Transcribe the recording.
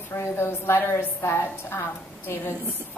Through those letters that David's